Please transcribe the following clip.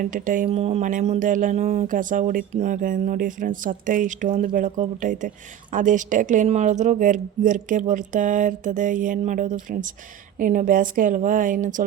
ಗಂಟೆ ಟೈಮು. ಮನೆ ಮುಂದೆ ಎಲ್ಲನೂ ಕಸ ಹೊಡಿ ನೋಡಿ ಫ್ರೆಂಡ್ಸ್, ಸತ್ತೆ ಇಷ್ಟೊಂದು ಬೆಳ್ಕೊಬಿಟ್ಟೈತೆ. ಅದೆಷ್ಟೇ ಕ್ಲೀನ್ ಮಾಡಿದ್ರು ಗರ್ಕೆ ಬರ್ತಾ ಇರ್ತದೆ. ಏನು ಮಾಡೋದು ಫ್ರೆಂಡ್ಸ್? ಇನ್ನು ಬೇಸಿಗೆ ಅಲ್ವಾ, ಇನ್ನು ಸ್ವಲ್ಪ.